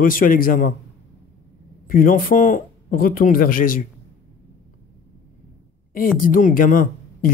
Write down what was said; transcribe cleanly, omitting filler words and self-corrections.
Reçu à l'examen. Puis l'enfant retourne vers Jésus. Eh, dis donc, gamin, il